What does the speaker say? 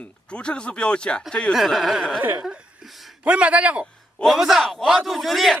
猪这个是不要钱，这就是。朋友们，大家好，我们是黄土兄弟。